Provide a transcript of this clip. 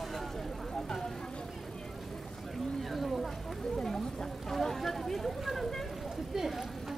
그때.